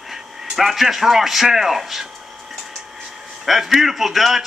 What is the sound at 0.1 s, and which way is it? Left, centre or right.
A man's voice, centre.